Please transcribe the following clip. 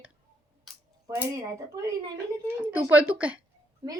पळली नाही तर पळली नाही, मेली तर मेली. तू पळतो काय?